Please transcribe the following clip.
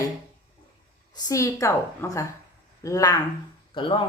49 เนาะค่ะ ล่างก็ลอง